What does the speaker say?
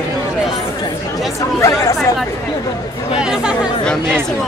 You're amazing.